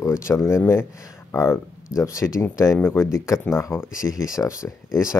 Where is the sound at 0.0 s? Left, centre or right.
Left.